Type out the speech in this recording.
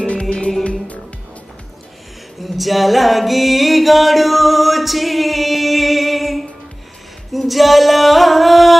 ଜାଲାଗି ଗଡୁଛି ଜାଲା।